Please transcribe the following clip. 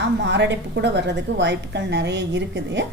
மாரடைப்பு கூட வர்றதுக்கு வாய்ப்புகள் நிறைய இருக்குது.